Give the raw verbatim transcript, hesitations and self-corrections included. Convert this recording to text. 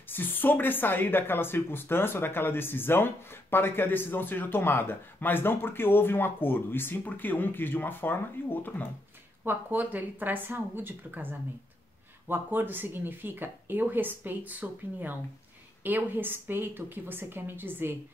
Se sobressair daquela circunstância, daquela decisão, para que a decisão seja tomada. Mas não porque houve um acordo, e sim porque um quis de uma forma e o outro não. O acordo, ele traz saúde para o casamento. O acordo significa eu respeito sua opinião, eu respeito o que você quer me dizer.